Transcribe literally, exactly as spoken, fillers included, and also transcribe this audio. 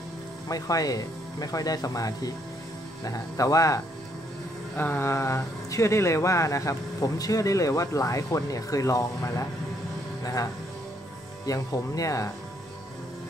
ไม่ค่อยไม่ค่อยได้สมาธิ นะฮะแต่ว่า เชื่อได้เลยว่านะครับผมเชื่อได้เลยว่าหลายคนเนี่ยเคยลองมาแล้ว นะฮะ อย่างผมเนี่ย